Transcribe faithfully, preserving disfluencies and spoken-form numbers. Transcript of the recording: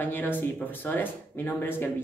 Compañeros y profesores, mi nombre es Gelvi.